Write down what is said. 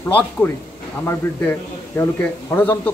Plot কৰি আমাৰ বিৰুদ্ধে তেওঁলোকে ষড়যন্ত্ৰ।